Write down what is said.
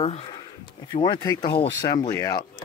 If you want to take the whole assembly out,